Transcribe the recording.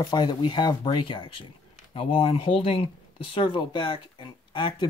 Verify that we have brake action. Now while I'm holding the servo back and active.